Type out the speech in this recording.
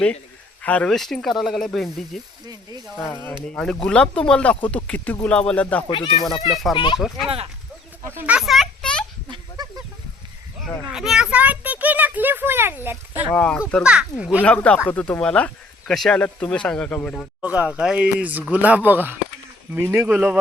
मी harvesting करायला लागले भेंडीची. भेंडी. हा, आणि गुलाब तुम्हाला दाखवतो, किती गुलाब आल्यात दाखवतो तुम्हाला आपल्या फार्म हाऊसवर. असं वाटतंय आणि असं वाटतंय की नकली फुल आणल्यात. हा, तर गुलाब दाखवतो तुम्हाला कसे आल्यात, तुम्ही सांगा कमेंटमध्ये. बघा गाईज, गुलाब बघा, मिनी गुलाब.